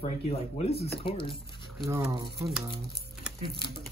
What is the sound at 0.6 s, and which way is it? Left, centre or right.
Speech, centre.